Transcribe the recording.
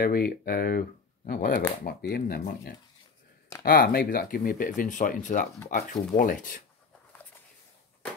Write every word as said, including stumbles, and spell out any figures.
O, oh, whatever, that might be in there, mightn't it? Ah, maybe that'll give me a bit of insight into that actual wallet.